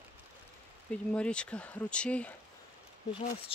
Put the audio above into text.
Видимо, речка, ручей бежала.